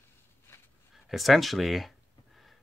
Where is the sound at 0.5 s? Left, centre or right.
Left.